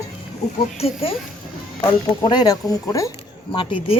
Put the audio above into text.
উপর থেকে অল্প করে এরকম করে মাটি দিয়ে।